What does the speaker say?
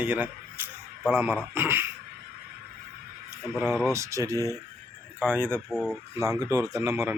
நினைக்கிறேன், பலா மரம். அப்புறம் ரோஸ் செடி, காகிதப்பூ, இந்த அங்கிட்டு ஒரு தென்னை மரம்.